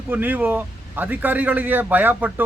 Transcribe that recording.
ನೀವು ಅಧಿಕಾರಿಗಳಿಗೆ ಭಯಪಟ್ಟು.